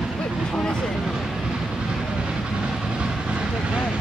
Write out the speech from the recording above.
Which one is it? I don't know.